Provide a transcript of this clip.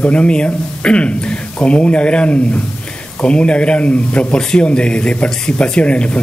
Economía, como una gran proporción de participación en el